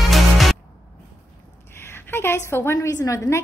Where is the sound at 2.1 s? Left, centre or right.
Left.